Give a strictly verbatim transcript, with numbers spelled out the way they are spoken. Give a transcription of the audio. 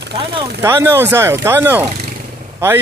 Tá não, Tá não, Zael, tá não. Aí.